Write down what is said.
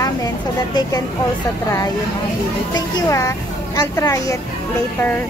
Amin so that they can also try yung mga bibi. Thank you ah. I'll try it later.